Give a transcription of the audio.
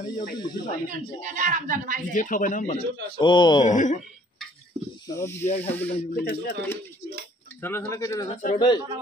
बिदिया थाबायना होमबा? अ। माबा बिदिया।